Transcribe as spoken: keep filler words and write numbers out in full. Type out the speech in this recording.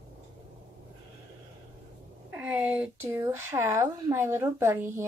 I do have my little buddy here.